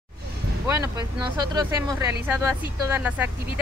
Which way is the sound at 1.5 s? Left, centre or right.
Centre.